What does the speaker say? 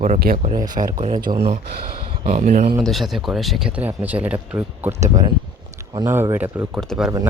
পরকীয়া করে, এফআইআর করে, যৌন মিলন অন্যদের সাথে করে, সেক্ষেত্রে আপনি চাইলে এটা প্রয়োগ করতে পারেন। অন্যভাবে এটা প্রয়োগ করতে পারবেন না।